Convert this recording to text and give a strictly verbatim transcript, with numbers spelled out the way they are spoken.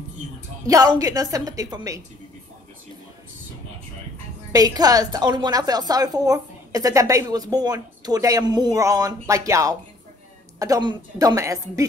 Y'all don't get no sympathy from me. Because the only one I felt sorry for is that that baby was born to a damn moron like y'all. A dumb, dumbass bitch.